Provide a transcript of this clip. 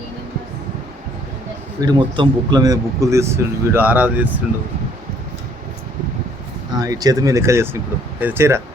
వీడు మొత్తం బుక్ల మీద బుక్కులు తీస్తుండు, వీడు ఆరాధన తీస్తుండు. ఈ చేతి మీద లెక్కలు చేస్తుండు ఇప్పుడు. ఏది చేయరా.